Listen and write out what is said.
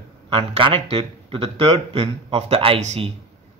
and connect it to the third pin of the IC.